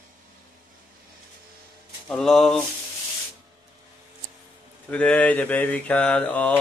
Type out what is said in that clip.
Hello. Today the baby cat.